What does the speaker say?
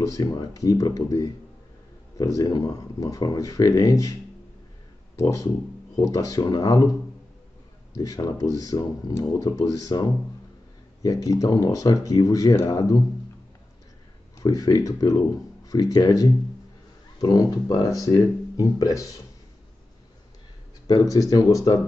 Aproximar aqui para poder trazer uma forma diferente. Posso rotacioná-lo, deixar na posição, numa outra posição. E aqui está o nosso arquivo gerado, foi feito pelo FreeCAD, pronto para ser impresso. Espero que vocês tenham gostado.